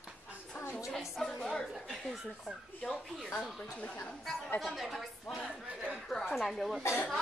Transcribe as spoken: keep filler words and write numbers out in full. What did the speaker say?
Uh, Joyce Who's Nicole? Don't pee yourself. Um, Rachel McAdams. Okay. When I go up there.